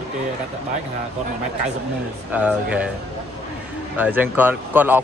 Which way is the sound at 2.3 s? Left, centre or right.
Centre.